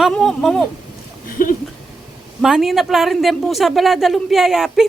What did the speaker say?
Mamu, mamu. Maninap la rin deng pusa, bala da lumpia ya pin.